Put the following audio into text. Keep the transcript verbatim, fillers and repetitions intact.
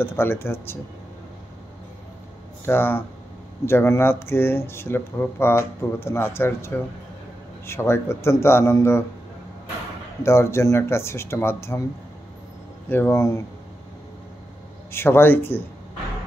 পালিত হচ্ছে। এটা জগন্নাথকে শ্রীল প্রভুপাদ, পূর্বতন আচার্য সবাইকে অত্যন্ত আনন্দ দেওয়ার জন্য একটা শ্রেষ্ঠ মাধ্যম এবং সবাইকে।